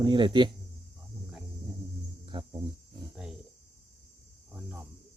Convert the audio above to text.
นี้เลยติ ขอนำกัน ครับผม ไปอ่อนน้อม